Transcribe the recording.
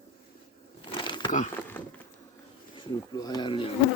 Bir dakika. Şuruplu ayarlayalım.